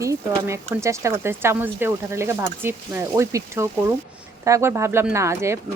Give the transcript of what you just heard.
তো আমি এখন চেষ্টা করতেছি চামচ দিয়ে উঠানোর লেগে, ভাবছি ওই পিঠেও করুম। তো একবার ভাবলাম না যে।